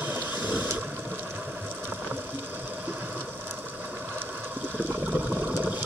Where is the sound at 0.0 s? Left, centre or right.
Right.